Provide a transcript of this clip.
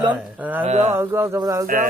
আগুয়াও, আগুয়াও, তোমরা আগুয়াও।